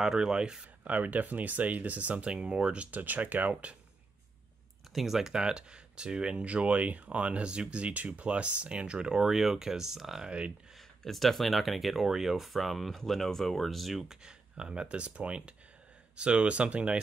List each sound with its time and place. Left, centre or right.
0.0 s speech: centre
0.8 s speech: right
4.9 s speech: centre
10.2 s speech: right
11.1 s speech: centre
14.0 s speech: centre